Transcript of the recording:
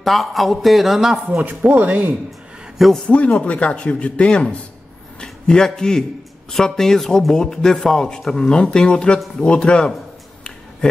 Tá alterando a fonte. Porém, eu fui no aplicativo de temas e aqui só tem esse Roboto Default, tá? Não tem outra.